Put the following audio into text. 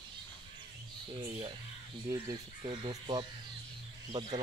ये यार व्यू देख सकते हो दोस्तों आप, बादल।